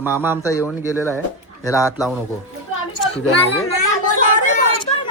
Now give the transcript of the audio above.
मामा आमचा येऊन गेलेला आहे. ह्याला हात लावू नको तुझ्या मागे.